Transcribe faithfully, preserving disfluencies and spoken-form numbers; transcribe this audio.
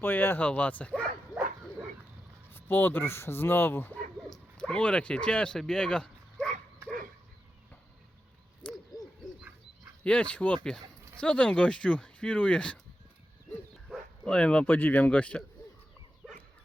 Pojechał Wacek. W podróż znowu. Murek się cieszy, biega. Jedź, chłopie. Co tam, gościu, świrujesz? Powiem wam, podziwiam gościa.